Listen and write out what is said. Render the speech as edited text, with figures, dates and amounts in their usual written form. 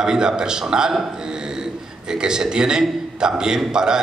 Vida personal que se tiene también para